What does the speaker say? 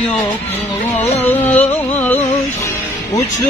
Yokmuş.